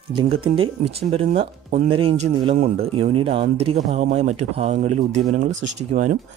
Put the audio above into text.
ലിംഗത്തിൻ്റെ മിച്ചം വരുന്ന 1.5 ഇഞ്ച് നീളം കൊണ്ട് യോനിയുടെ ആന്തരിക ഭാഗമായ മറ്റു ഭാഗങ്ങളിൽ ഉദ്ദീപനങ്ങൾ സൃഷ്ടിക്കുവാനും.